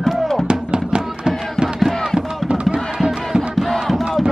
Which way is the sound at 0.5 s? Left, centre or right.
Right.